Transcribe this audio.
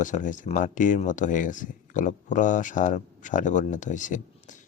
বছর হয়েছে, মাটির মতো হয়ে গেছে। এগুলো পুরো সারে পরিণত হয়েছে।